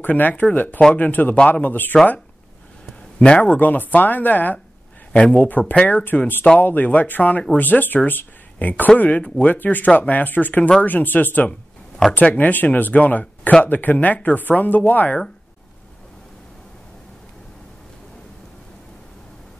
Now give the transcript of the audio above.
Connector that plugged into the bottom of the strut. Now we're going to find that and we'll prepare to install the electronic resistors included with your Strutmasters conversion system. Our technician is going to cut the connector from the wire.